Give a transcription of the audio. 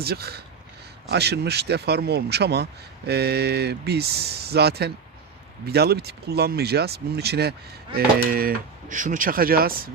Azıcık aşınmış, deforme olmuş ama biz zaten vidalı bir tip kullanmayacağız. Bunun içine şunu çakacağız.